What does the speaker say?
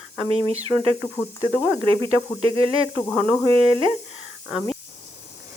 আমি এই মিশ্রণটা একটু ফুটতে দেবো। গ্রেভিটা ফুটে গেলে, একটু ঘন হয়ে এলে আমি।